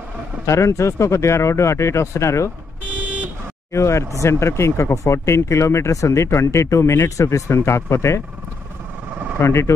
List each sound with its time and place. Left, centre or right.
0.5 s speech: left
3.7 s speech: left
9.4 s speech: left